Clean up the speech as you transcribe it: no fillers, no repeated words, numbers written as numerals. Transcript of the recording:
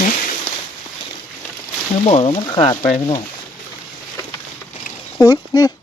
เดี๋ยวบอกแล้วมันขาดไปพี่น้อง อุ้ยนี่